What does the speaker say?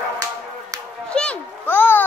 Cinco.